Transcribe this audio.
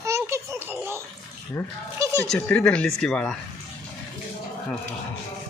हं? ती छत्री धरलीस की बाळा. हां हां हां.